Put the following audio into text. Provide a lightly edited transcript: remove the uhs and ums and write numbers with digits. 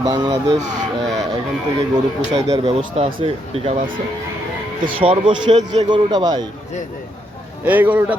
বাংলাদেশ এখান থেকে গরু পোষায় দেওয়ার ব্যবস্থা আছে, পিক আছে। তো সর্বশেষ যে গরুটা ভাই, এই গরুটার।